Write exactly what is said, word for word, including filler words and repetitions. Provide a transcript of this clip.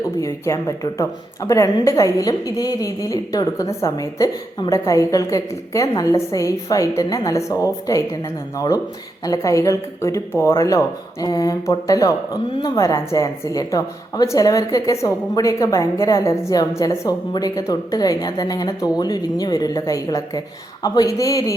ഉപയോഗിക്കാൻ പറ്റും കേട്ടോ. അപ്പോൾ രണ്ട് കൈയിലും ഇതേ രീതിയിൽ ഇട്ട് കൊടുക്കുന്ന സമയത്ത് നമ്മുടെ കൈകൾക്കൊക്കെ നല്ല സേഫായിട്ട് തന്നെ നല്ല സോഫ്റ്റായിട്ട് തന്നെ നിന്നോളും. നല്ല കൈകൾക്ക് ഒരു പോറലോ പൊട്ടലോ ഒന്നും വരാൻ ചാൻസ് ഇല്ല കേട്ടോ. അപ്പോൾ ചിലവർക്കൊക്കെ സോപ്പും പൊടിയൊക്കെ ഭയങ്കര അലർജി ആവും. ചില സോപ്പും പൊടിയൊക്കെ തൊട്ട് കഴിഞ്ഞാൽ തന്നെ അങ്ങനെ തോലുരിഞ്ഞ് വരുമല്ലോ കൈകളൊക്കെ. അപ്പോൾ ഇതേ